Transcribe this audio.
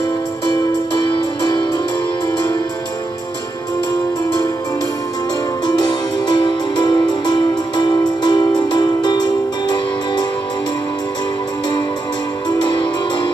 (no speech)